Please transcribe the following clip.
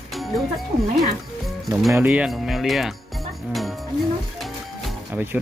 ดูสักถุงไหมอ่ะ หนมแมวเลียหนมแมวเลีย อันนี้เนาะ เอาไปชุด